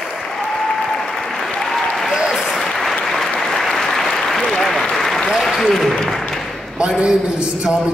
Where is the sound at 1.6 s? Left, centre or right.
Centre.